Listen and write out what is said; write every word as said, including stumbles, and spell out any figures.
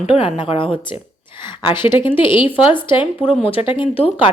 রান্না করা হচ্ছে। আর সেটা কিন্তু এই ফার্স্ট টাইম পুরো মোচাটা কিন্তু।